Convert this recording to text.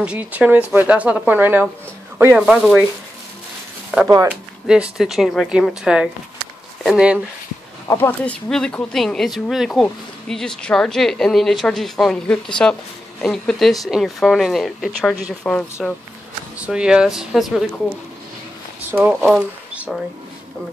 Tournaments, but that's not the point right now. Oh yeah, and by the way, I bought this to change my gamer tag, and then I bought this really cool thing. It's really cool. You just charge it, and then it charges your phone. You hook this up, and you put this in your phone, and it charges your phone. So yeah, that's really cool. So, sorry.